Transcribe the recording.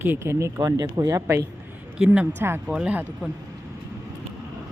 เคแค่นี้ก่อนเดี๋ยวคุยไปกินน้ำชาก่อนเลยค่ะทุกคน